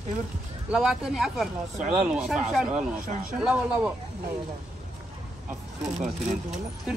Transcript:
24. Socdaalna waa anfaca, socdaalna waa anfaca. 22. Af kuwa kale.